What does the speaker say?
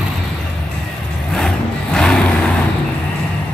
(no speech)